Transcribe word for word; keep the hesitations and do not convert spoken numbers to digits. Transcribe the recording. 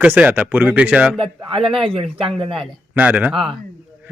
कसं आहे आता पूर्वीपेक्षा? यंदा आलं नाही गेलं, चांगलं नाही आलं. नाही आलं ना? हा.